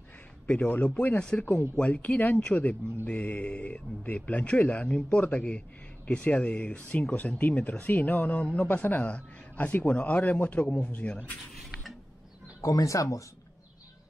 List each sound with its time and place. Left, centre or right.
0.5 s speech: left
12.6 s speech: left